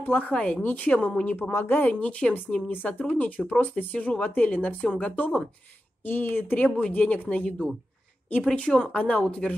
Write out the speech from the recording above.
Плохая, ничем ему не помогаю, ничем с ним не сотрудничаю, просто сижу в отеле на всем готовом и требую денег на еду. И причем она утверждает,